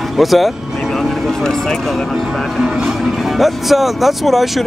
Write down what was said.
What's that? Maybe I'm gonna go for a cycle, then I'll come back and That's what I should.